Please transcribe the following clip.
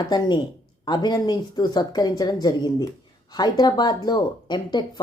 అతన్ని అభినందించుతూ సత్కరించడం జరిగింది. హైదరాబాద్లో ఎంటెక్.